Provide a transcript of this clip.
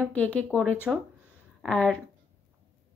কে কে করেছো। আর।